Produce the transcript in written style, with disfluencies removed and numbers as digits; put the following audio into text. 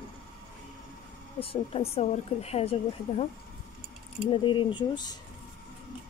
باش نبقى نصور كل حاجة بوحدها. هنا دايرين جوج.